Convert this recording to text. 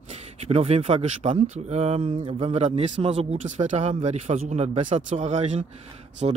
Ich bin auf jeden Fall gespannt. Wenn wir das nächste Mal so gutes Wetter haben, werde ich versuchen, das besser zu erreichen, so.